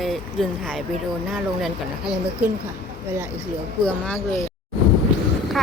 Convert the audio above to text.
ยืนถ่ายวิดีโอหน้าโรงเรียนก่อนนะคะ ยังไม่ขึ้นค่ะ เวลาอีกเหลือเฟือมากเลย ค่ะ